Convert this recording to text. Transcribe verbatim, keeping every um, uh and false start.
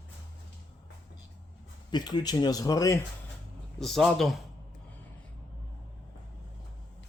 Підключення згори, ззаду.